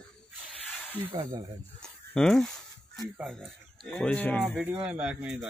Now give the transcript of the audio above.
کی کردا فیر؟ ہاں؟ کی کردا فیر؟ کچھ نہیں۔ ویڈیو ہے محکمے دا۔